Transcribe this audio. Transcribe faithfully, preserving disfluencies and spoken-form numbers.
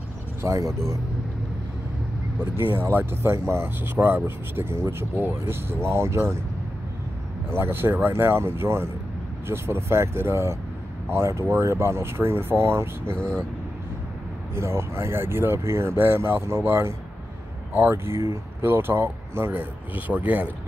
So I ain't gonna do it. But again, I like to thank my subscribers for sticking with your boy. This is a long journey. And like I said, right now I'm enjoying it. Just for the fact that uh, I don't have to worry about no streaming farms. Uh, you know, I ain't gotta get up here and badmouth nobody, argue, pillow talk, none of that. It's just organic.